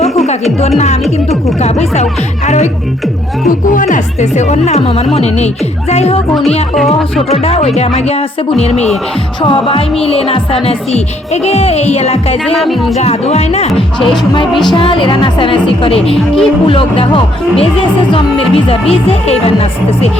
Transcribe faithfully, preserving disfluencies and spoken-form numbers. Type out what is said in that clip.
খোকা কিন্তু ওর নামই কিন্তু খোকা, বুঝছাও? আর ওই কুকুও নাচতেছে, ওর নাম আমার মনে নেই। যাই হোক, উনি ও ছোটটা, ওইটা আমাকে আছে বোনের মেয়ে। সবাই মিলে নাচানাচি। এগে এই এলাকায় যে গা ধোয়ায় না, সেই সময় বিশাল এরা নাচানাচি করে। কি পুলক দেখো, বেজেছে জন্মের ভিজা ভিজে এইবার নাচতেছে।